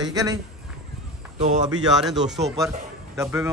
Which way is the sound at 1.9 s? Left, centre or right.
Centre.